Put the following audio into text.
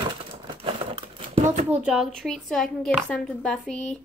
Multiple dog treats so I can give some to Buffy.